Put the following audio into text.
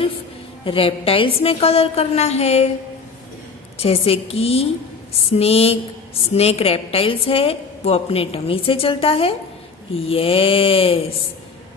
Reptiles में colour करना है, जैसे कि snake. Snake reptiles है, वो अपने टमी से चलता है। यस।